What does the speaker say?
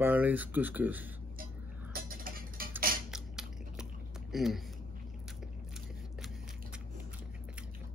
Barley's couscous.